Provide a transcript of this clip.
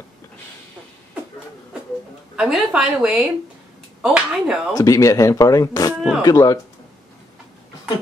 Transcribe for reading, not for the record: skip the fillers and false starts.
I'm going to find a way. Oh, I know. To beat me at hand farting? No, no, no. Well, good luck.